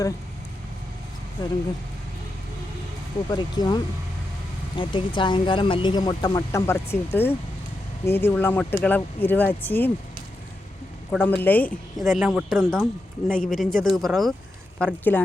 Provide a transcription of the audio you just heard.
பாருங்க, பூ பறிக்கும். நேற்றைக்கு சாயங்காலம் மல்லிகை மொட்டை மட்டும் பறிச்சுக்கிட்டு மீதி உள்ள மொட்டுக்களை இருவாச்சி, குடமுல்லை இதெல்லாம் விட்டுருந்தோம். இன்றைக்கி விரிஞ்சதுக்கு பிறகு பறிக்கலாம்.